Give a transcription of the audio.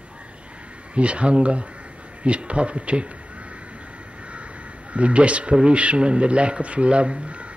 His hunger, his poverty, the desperation and the lack of love.